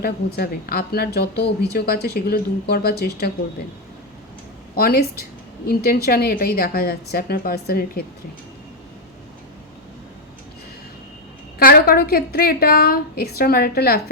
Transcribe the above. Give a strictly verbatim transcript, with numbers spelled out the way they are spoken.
ঘোচাবেন। আপনার যত অভিযোগ আছে সেগুলো দূর করবার চেষ্টা করবেন। অনেস্ট ইন্টেনশানে এটাই দেখা যাচ্ছে আপনার পার্সনের ক্ষেত্রে। কারো কারো ক্ষেত্রে এটা এক্সট্রা ম্যারিটাল।